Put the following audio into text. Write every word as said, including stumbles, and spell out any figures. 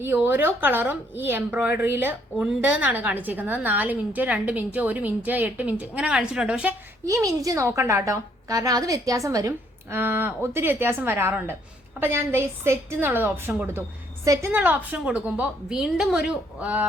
ഈ ഓരോ കളറും ഈ എംബ്രോയ്ഡറിയിൽ ഉണ്ട് എന്നാണ് കാണിച്ചേക്കുന്നത്. നാല് മിനിറ്റ്, രണ്ട് മിനിറ്റ്, ഒരു മിനിറ്റ്, എട്ട് മിനിറ്റ് ഇങ്ങനെ കാണിച്ചിട്ടുണ്ട്. പക്ഷേ ഈ മിനിറ്റ് നോക്കണ്ട കേട്ടോ, കാരണം അത് വ്യത്യാസം വരും, ഒത്തിരി വ്യത്യാസം വരാറുണ്ട്. അപ്പം ഞാൻ ദേ സെറ്റ് എന്നുള്ളത് ഓപ്ഷൻ കൊടുത്തു. സെറ്റ് എന്നുള്ള ഓപ്ഷൻ കൊടുക്കുമ്പോൾ വീണ്ടും ഒരു